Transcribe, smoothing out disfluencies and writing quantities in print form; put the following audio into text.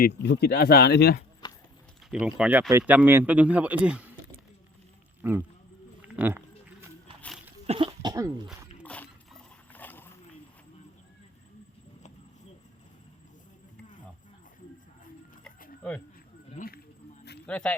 ยูทูบจิตอาสานี่สินะ เดี๋ยวผมขออนุญาตไปจำเมนแป๊บนึงนะครับ FC เฮ้ย ได้ใส่